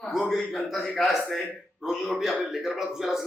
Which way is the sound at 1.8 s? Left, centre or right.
Centre.